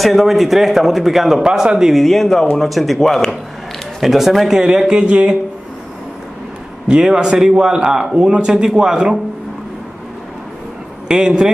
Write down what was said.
Siendo 23, está multiplicando, pasa dividiendo a 1,84. Entonces me quedaría que Y va a ser igual a 1,84 entre